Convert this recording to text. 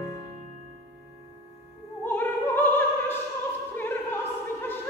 Nur Wunde schafft mir, was mich.